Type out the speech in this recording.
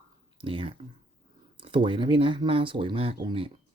นี่ฮะ สวยนะพี่นะ หน้าสวยมากองค์นี้